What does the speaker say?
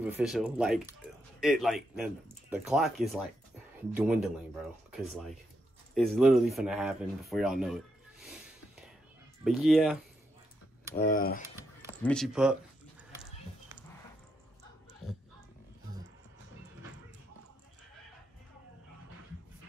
Official. Like, it, like, the clock is like dwindling, bro. Because like, it's literally finna happen before y'all know it. But yeah, Mitchy Pup.